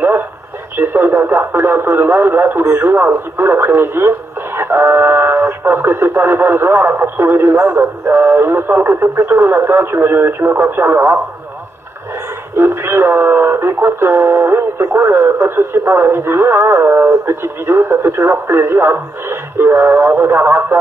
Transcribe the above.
9. J'essaye d'interpeller un peu de monde là tous les jours, un petit peu l'après-midi. Je pense que c'est pas les bonnes heures là pour sauver du monde. Il me semble que c'est plutôt le matin, tu me confirmeras. Et puis, écoute, oui, c'est cool, pas de souci pour la vidéo, hein, petite vidéo, ça fait toujours plaisir. Hein. Et on regardera ça.